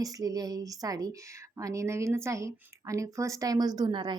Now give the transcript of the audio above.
नेसलेली आहे ही साडी आणि नवीनच आहे आणि फर्स्ट टाईमच धुणार आहे.